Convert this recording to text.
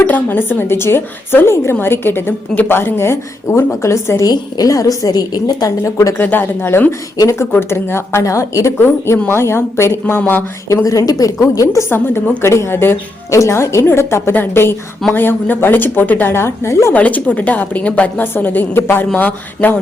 எப்படிடா மனசு வந்துச்சு சொல்லுங்கிற மாதிரி கேட்டதும், இங்க பாருங்க, ஊர் மக்களும் சரி எல்லாரும் சரி, என்ன தண்டனை கொடுக்கறதா இருந்தாலும் எனக்கு கொடுத்துருங்க. ஆனா இதுக்கும் என் மாயா பெரிய மாமா இவங்க ரெண்டு பேருக்கும் எந்த சம்மந்தமும் கிடையாது, எல்லாம் என்னோட தப்பு தான். டேய் மாயா உன்னை வளைச்சு போட்டுட்டாடா, நல்லா வளைச்சு போட்டுட்டா அப்படின்னு பத்மா சொன்னது, இங்க பாருமா, நான்